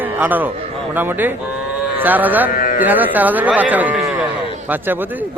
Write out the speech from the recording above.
18, মোটামুটি 4000, 3000, 4000 করে বাচ্চা প্রতি।